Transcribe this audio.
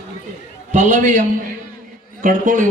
Pallavi M Kadkol.